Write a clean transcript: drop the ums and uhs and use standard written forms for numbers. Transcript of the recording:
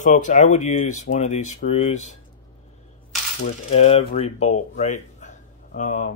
Folks, I would use one of these screws with every bolt, right?